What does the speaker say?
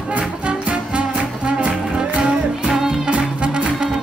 (no speech)